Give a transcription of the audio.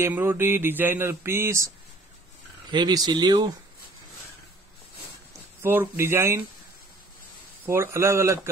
Embroidery designer piece, heavy sleeve, four design, four अलग अलग।